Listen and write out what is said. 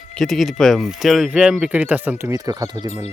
किती किती त्यावेळी व्यायाम बी करीत असताना तुम्ही इतकं खात होते म्हणले.